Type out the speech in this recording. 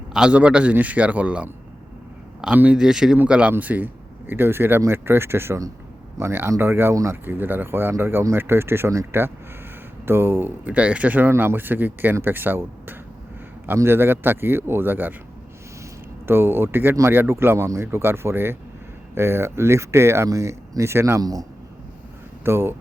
আজব একটা জিনিস শেয়ার করলাম। আমি যে সিঁড়িমুখা নামছি, এটা হচ্ছে এটা মেট্রো স্টেশন, মানে আন্ডারগ্রাউন্ড আর কি, যেটা হয় underground metro station একটা। তো এটা স্টেশনের নাম হচ্ছে কি ক্যানপেক সাউথ। আমি যে জায়গায় থাকি ও জায়গার। তো ও টিকিট মারিয়া ঢুকলাম আমি, ঢুকার পরে লিফটে আমি নিচে নামবো। তো।